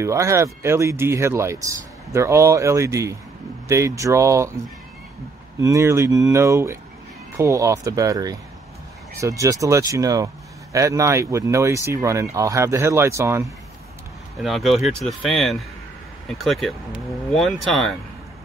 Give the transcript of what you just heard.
I have LED headlights. They're all LED. They draw nearly no pull off the battery. So just to let you know, at night with no AC running, I'll have the headlights on and I'll go here to the fan and click it one time.